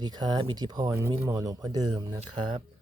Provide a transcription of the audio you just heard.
ดีครับอิทธิพรมีดหมอหลวงพ่อเดิมนะครับ